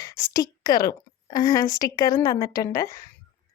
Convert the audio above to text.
സ്റ്റിക്കറും തന്നിട്ടുണ്ട്.